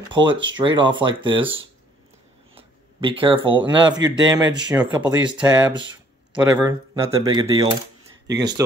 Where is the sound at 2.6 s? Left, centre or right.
Centre.